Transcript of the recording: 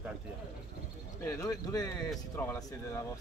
Tanti anni. Bene, dove si trova la sede della vostra?